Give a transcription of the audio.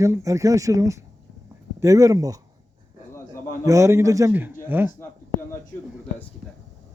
Erken açıyordunuz. Deviyorum bak. Vallahi sabah Yarın gideceğim. He? Esnaf dükkanı açıyordu burada eskiden.